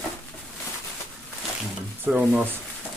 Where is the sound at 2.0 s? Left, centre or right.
Right.